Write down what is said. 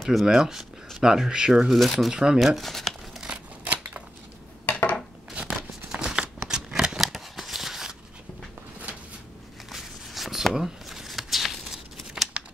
Through the mail. Not sure who this one's from yet. So.